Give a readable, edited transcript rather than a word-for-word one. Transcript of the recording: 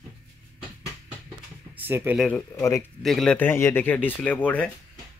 इससे पहले और एक देख लेते हैं। ये देखिए डिस्प्ले बोर्ड है।